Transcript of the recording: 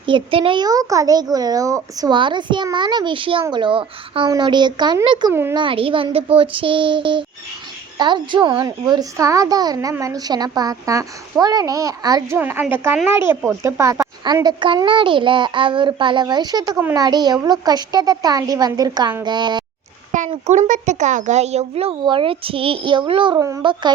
எத்தனையோ கதைகளோ சுவாரஸ்யமான விஷயங்களோ அவனுடைய கண்ணுக்கு முன்னாடி வந்து போச்சு. அர்ஜுன் ஒரு சாதாரண மனுஷனை பார்த்தான். உடனே அர்ஜுன் அந்த கண்ணாடியை போட்டு பார்த்தான். அந்த கண்ணாடியில் அவர் பல வருஷத்துக்கு முன்னாடி எவ்வளோ கஷ்டத்தை தாண்டி வந்திருக்காங்க, தன் குடும்பத்துக்காக எவ்வளோ உழைச்சி எவ்வளோ ரொம்ப.